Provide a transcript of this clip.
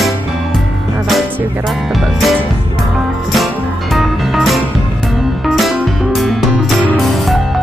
About to get off the boat.